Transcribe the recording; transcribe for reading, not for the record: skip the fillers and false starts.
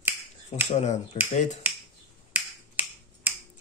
Funcionando, perfeito?